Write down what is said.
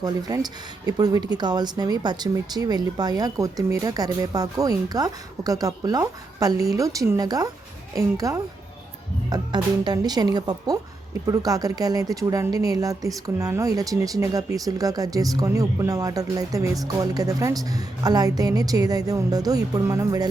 Friends. ఇప్పుడు వీటికి కావాల్సినవి పచ్చిమిర్చి, వెల్లిపాయ, కొత్తిమీర, కరివేపాకు, ఇంకా ఒక కప్పులో పల్లీలు చిన్నగా, ఇంకా అదేంటండి శనగపప్పు. ఇప్పుడు కాకరకాయలు అయితే చూడండి నేను ఎలా తీసుకున్నానో, ఇలా చిన్న చిన్నగా పీసులుగా కట్ చేసుకొని ఉప్పున్న వాటర్లో అయితే వేసుకోవాలి కదా ఫ్రెండ్స్. అలా అయితేనే చేదైతే ఉండదు. ఇప్పుడు మనం.